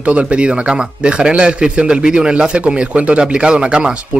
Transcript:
Todo el pedido, Nakama. Dejaré en la descripción del vídeo un enlace con mi descuento ya aplicado, Nakamas.